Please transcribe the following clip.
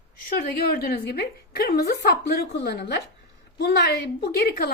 Şurada gördüğünüz gibi kırmızı sapları kullanılır. Bunlar bu geri kalan